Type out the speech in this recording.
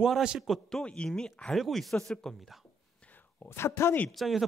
부활하실 것도 이미 알고 있었을 겁니다. 사탄의 입장에서